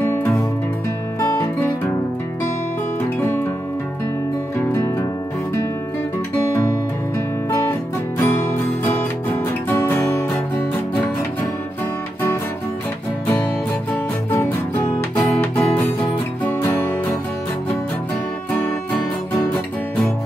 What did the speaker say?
(no speech)